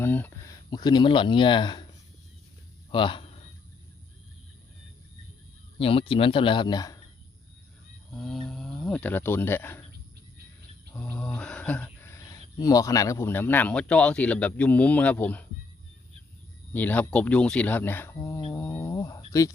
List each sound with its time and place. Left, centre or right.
0.0 s speech: centre
2.9 s speech: centre
5.8 s speech: left
8.1 s speech: centre
10.9 s speech: centre
16.7 s speech: centre